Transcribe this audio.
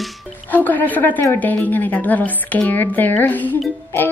Oh God, I forgot they were dating and I got a little scared there. Hey.